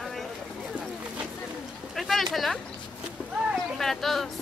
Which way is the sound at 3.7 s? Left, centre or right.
Centre.